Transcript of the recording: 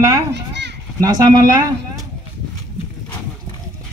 NASA मला।